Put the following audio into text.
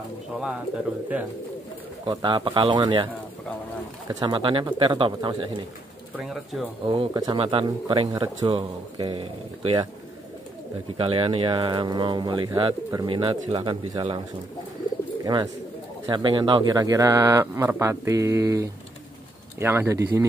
Musola Darul Huda. Kota Pekalongan ya. Nah, Pekalongan. Kecamatannya apa? Tirto, kecamatan sini. Pringrejo. Oh, Kecamatan Pringrejo. Oke, itu ya. Bagi kalian yang mau melihat, berminat, silahkan bisa langsung. Oke Mas, saya pengen tahu kira-kira merpati yang ada di sini.